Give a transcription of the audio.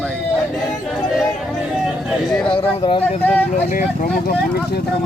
విజయనగరం రామతీర్థంలోని ప్రముఖ పుణ్యక్షేత్రం.